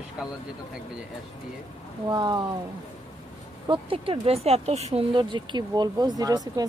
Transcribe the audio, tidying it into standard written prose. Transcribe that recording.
Colour যেটা থাকবে যে অ্যাশ দিয়ে। ওয়াও, প্রত্যেকটা ড্রেস এত সুন্দর যে কি বলবো। Zero sequence.